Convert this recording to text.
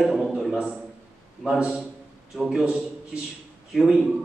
と思っております。馬主、調教師、騎手、厩務員。